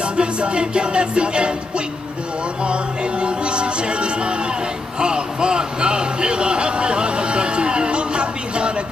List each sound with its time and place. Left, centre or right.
0.0 s music: right
2.6 s music: right
4.9 s a sound: right